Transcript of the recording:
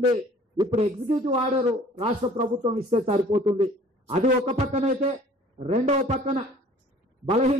ఇప్పుడు executive order రాష్ట్ర ప్రభుత్వం ఇస్తే సరిపోతుంది. అది ఒక పక్కనైతే, రెండవ పక్కన బలహీన.